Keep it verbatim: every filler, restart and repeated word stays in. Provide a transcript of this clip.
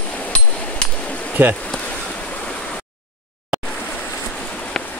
Okay.